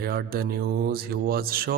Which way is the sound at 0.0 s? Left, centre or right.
Right.